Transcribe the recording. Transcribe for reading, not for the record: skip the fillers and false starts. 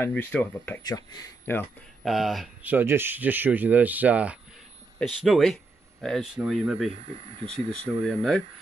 And we still have a picture, you know. So it just shows you there's it's snowy. It is snowy. Maybe you can see the snow there now.